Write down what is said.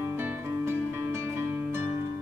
(no speech)